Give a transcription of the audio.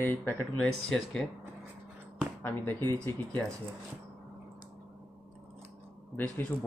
এই প্যাকেটগুলো এসছে আজকে, আমি দেখিয়ে দিচ্ছি কী কী আছে। বেশ কিছু।